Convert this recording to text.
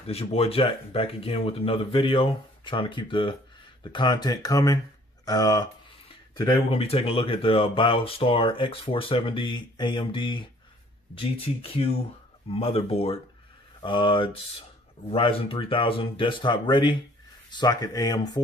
This is your boy Jack, back again with another video, trying to keep the content coming. Today we're going to be taking a look at the Biostar X470 AMD GTQ motherboard. It's Ryzen 3000 desktop ready, socket AM4.